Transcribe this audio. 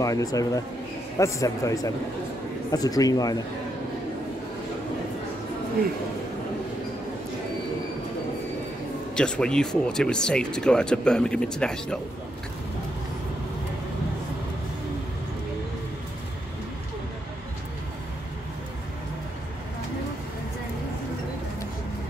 Liners over there. That's a 737. That's a Dreamliner. Just when you thought it was safe to go out to Birmingham International.